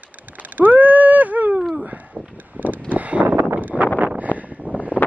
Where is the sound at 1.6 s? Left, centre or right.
Centre.